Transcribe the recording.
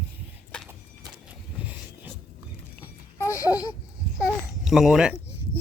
Mangô nè.